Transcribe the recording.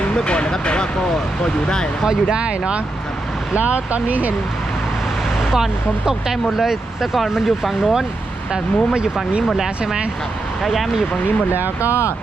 เมื่อก่อนนะครับ แต่ว่าก็พออยู่ได้นะ พออยู่ได้เนาะ ครับ แล้วตอนนี้เห็นก่อนผมตกใจหมดเลย แต่ก่อนมันอยู่ฝั่งโน้น แต่มูมาอยู่ฝั่งนี้หมดแล้วใช่ไหม ครับ ก็ย้ายมาอยู่ฝั่งนี้หมดแล้วก็